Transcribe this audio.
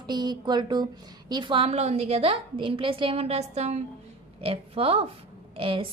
T equal to ఈ ఫామ్లో ఉంది కదా, దీని ప్లేస్లో ఏమని రాస్తాం? F of S.